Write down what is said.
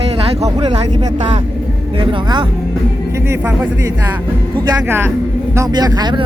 หลายขอบคุณหลายที่เมตตาเนี่ยพี่น้องเอา คลิปนี้ฝากไว้สนิทอ่ะทุกอย่างกะน้องเบียร์ขายไป